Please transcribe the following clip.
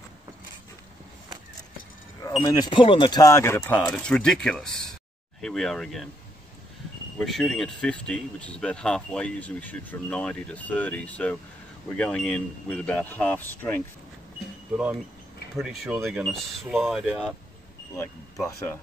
I mean, it's pulling the target apart. It's ridiculous. Here we are again. We're shooting at 50, which is about halfway. Usually we shoot from 90 to 30, so we're going in with about half strength. But I'm pretty sure they're going to slide out like butter.